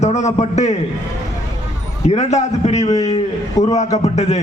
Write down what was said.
தொடங்கப்பட்டு இரண்டாவது பிரிவு உருவாக்கப்பட்டது.